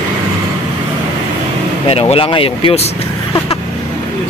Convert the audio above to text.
Pero wala nga yung fuse.